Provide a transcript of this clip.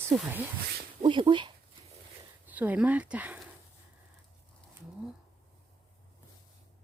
สวย อุ้ยอุ้ย สวยมากจ้ะ